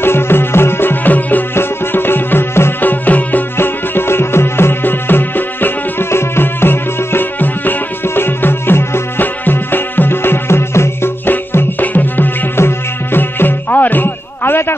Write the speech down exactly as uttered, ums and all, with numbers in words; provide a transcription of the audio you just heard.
और अब तक।